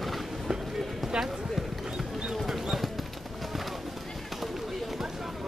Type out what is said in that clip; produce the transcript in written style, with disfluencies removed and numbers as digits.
That's good.